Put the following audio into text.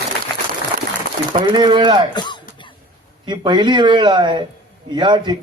ही पहिली वेळ आहे, ही पहिली वेळ आहे या ठिकाणी.